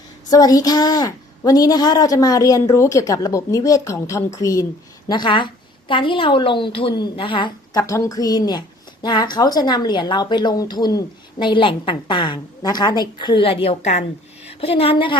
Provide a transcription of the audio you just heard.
สวัสดีค่ะ วันนี้นะคะเราจะมาเรียนรู้เกี่ยวกับระบบนิเวศของ Toncoin นะคะ การที่เราลงทุนนะคะกับ Toncoin เนี่ยนะคะเขาจะนำเหรียญเราไปลงทุนในแหล่งต่างๆนะคะ ในเครือเดียวกัน เพราะฉะนั้นนะคะ